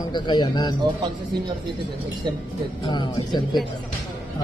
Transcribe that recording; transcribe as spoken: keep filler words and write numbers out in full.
Ang kakayanan. O pag sa senior citizen, exempted. Ah, exempted.